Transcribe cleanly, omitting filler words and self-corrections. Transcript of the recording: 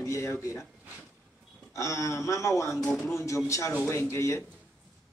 Byeyayogera. Maama wange omulungi, omukyalo ow'Engeye.